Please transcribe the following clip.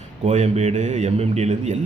Koyambedu, எம்எம்டிலேருந்து.